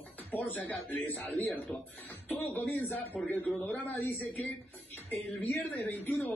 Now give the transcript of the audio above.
Por si acá, les advierto, todo comienza porque el cronograma dice que el viernes 21